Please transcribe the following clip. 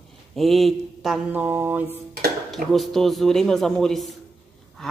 Eita, nós! Que gostosura, hein, meus amores?